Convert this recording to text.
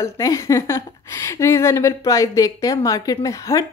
चलते हैं, reasonable price देखते हैं। मार्केट में हर।